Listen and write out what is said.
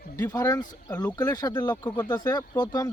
Difference লোকালের সাথে লক্ষ্য করতেছে। প্রথম।